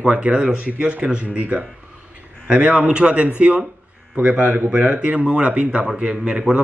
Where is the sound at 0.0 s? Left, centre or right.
Right.